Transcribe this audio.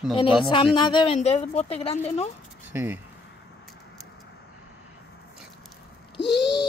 En el Sam nada de vender bote grande, ¿no? Sí.